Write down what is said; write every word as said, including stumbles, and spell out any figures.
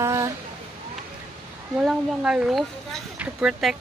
Walang mga roof to protect.